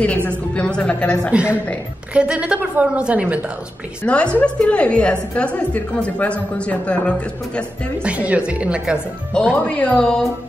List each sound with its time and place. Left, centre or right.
0.0 s a woman's voice: centre
1.3 s a woman's voice: centre
4.0 s a woman's voice: centre
8.0 s a woman's voice: centre
9.3 s a woman's voice: centre